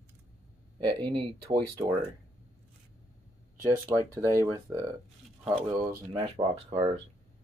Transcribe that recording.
At any toy store, just like today with the Hot Wheels and Matchbox cars.